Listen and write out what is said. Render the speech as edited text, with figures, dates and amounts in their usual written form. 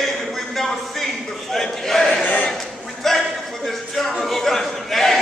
That we've never seen before. We thank you for this generous effort.